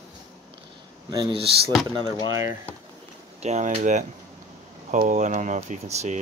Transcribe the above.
And then you just slip another wire down into that hole. I don't know if you can see